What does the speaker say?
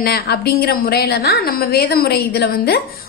அப்படிங்கிற முறையில தான் நம்ம வேத முறை இதுல வந்து.